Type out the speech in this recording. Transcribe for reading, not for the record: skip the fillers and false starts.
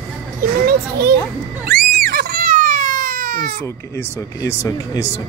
Humility. It's okay, it's okay, it's okay, it's okay.